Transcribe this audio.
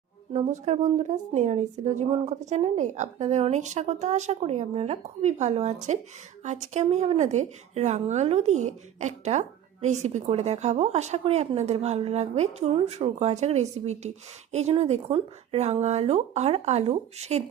নমস্কার বন্ধুরা, স্নেহা রেসিপি জীবন কথা চ্যানেলে আপনাদের অনেক স্বাগত। আশা করি আপনারা খুবই ভালো আছেন। আজকে আমি আপনাদের রাঙা আলু দিয়ে একটা রেসিপি করে দেখাবো। আশা করি আপনাদের ভালো লাগবে। চলুন শুরু করা যাক রেসিপিটি। এই জন্য দেখুন, রাঙা আলু আর আলু সেদ্ধ।